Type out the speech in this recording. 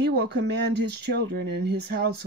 He will command his children and his household.